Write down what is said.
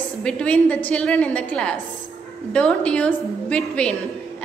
Between the children in the class. Don't use between.